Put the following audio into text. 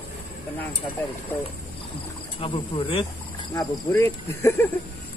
Tenang, santai, Restu. Ngabuburit. Ngabuburit.